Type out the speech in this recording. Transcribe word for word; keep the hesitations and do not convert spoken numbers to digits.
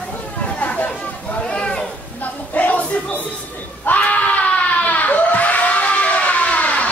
Eh, on siffle, on siffle. Ah.